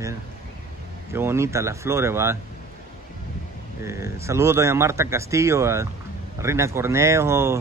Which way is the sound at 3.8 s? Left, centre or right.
Centre.